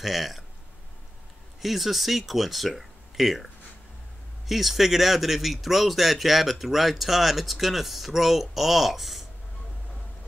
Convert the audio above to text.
Hand. He's a sequencer here. He's figured out that if he throws that jab at the right time, it's going to throw off.